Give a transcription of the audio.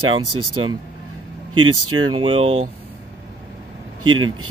Sound system, heated steering wheel, heated